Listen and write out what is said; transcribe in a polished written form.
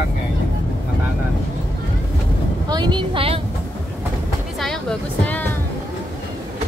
Kayaknya makanan. Oh ini sayang. Ini sayang bagus sayang.